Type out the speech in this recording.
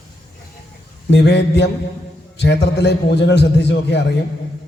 നിവേദ്യം ക്ഷേത്രത്തിലെ പൂജകൾ ശ്രദ്ധിച്ചുമൊക്കെ അറിയും.